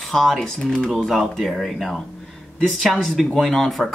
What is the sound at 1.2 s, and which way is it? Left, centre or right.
Speech, centre.